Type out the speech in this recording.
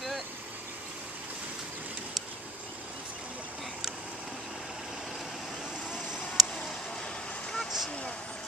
Do it. Gotcha.